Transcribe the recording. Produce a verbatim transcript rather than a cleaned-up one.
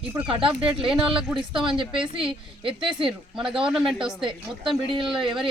ఇప్పుడు cut off date లేని వాళ్ళకి కూడా ఇస్తామని చెప్పేసి ఎత్తేసిర్రు. మన గవర్నమెంట్ వస్తే మొత్తం బీడీలలో ఎవరి.